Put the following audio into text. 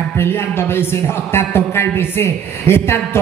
Peleando, me dice, no, tanto cálmese, están.